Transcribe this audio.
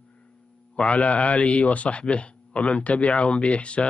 وعلى آله وصحبه ومن تبعهم بإحسان.